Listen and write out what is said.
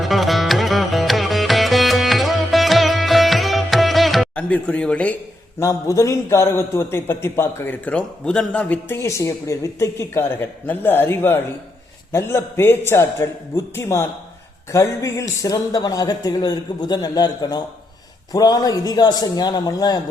அன்பிற்குரியவர்களே, நாம் புதனின் காரகத்துவத்தை பற்றி பார்க்க இருக்கிறோம். புதன் தான் வித்தையை செய்யக்கூடிய வித்தைக்கு காரகன். நல்ல அறிவாளி, நல்ல பேச்சாற்றல், புத்திமான், கல்வியில் சிறந்தவனாக திகழ்வதற்கு புதன் நல்லா இருக்கணும். புராண இதிகாச ஞானமெல்லாம்.